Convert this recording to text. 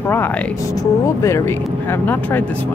Try strawberry. I have not tried this one.